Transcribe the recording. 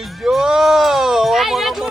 ગયો.